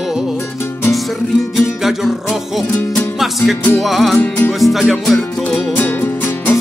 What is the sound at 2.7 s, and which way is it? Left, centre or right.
Music, left.